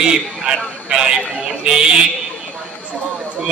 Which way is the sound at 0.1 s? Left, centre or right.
Centre.